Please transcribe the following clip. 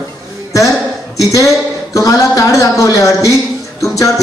तर तिथे तुम्हाला कार्ड दाखवल्यावरती तुमच्यावरती.